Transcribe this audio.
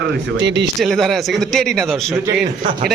Teddy স্টাইলে দাঁড়ায় আছে, কিন্তু টেডি না দর্শক, এটা।